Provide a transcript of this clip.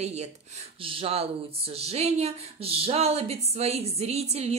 Жалуется Женя, жалобит своих зрительниц.